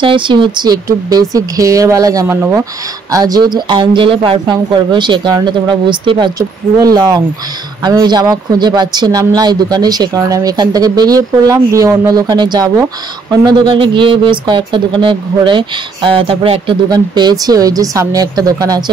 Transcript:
চাইছি হচ্ছে একটু বেশি ঘেরওয়ালা জামা নেবো। আর যেহেতু অ্যাঞ্জেলে পারফর্ম করবে সে কারণে তোমরা বুঝতেই পারছো পুরো লং। আমি ওই জামা খুঁজে পাচ্ছিলাম না এই দোকানে, সে কারণে আমি এখান থেকে বেরিয়ে পড়লাম, দিয়ে অন্য দোকানে যাব। অন্য দোকানে গিয়ে বেশ কয়েকটা দোকানে ঘুরে তারপরে একটা দোকান পেয়েছি, ওই যে সামনে একটা দোকান আছে।